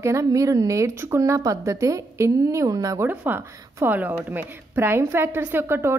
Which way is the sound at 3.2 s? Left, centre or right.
Right.